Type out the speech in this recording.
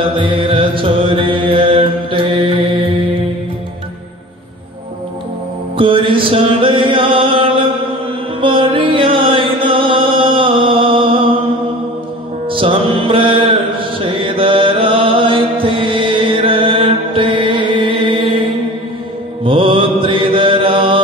നിര ചൊരിയട്ടെ. കുരിശടയാളം വഴിയായി നാം സംരക്ഷിതരായി തീരട്ടെ. മുദ്രിതരാ.